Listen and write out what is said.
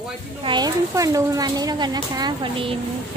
ถ่ายให้เพื่อนๆดูประมาณนี้แล้วกันนะคะ พอดี